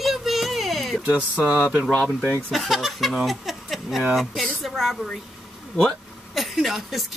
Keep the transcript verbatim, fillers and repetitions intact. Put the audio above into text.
You been? Just uh, been robbing banks and stuff, you know. Yeah. Okay, this is a robbery. What? No, just kidding.